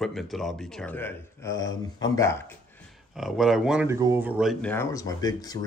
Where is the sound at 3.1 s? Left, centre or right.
Centre.